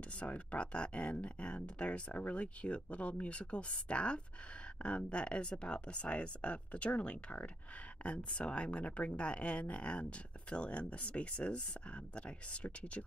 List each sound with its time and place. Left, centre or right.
0.2 s speech: left